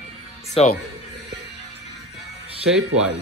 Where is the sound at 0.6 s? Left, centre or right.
Left.